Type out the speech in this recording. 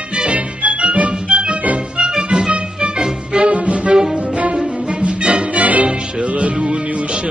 شغلوني.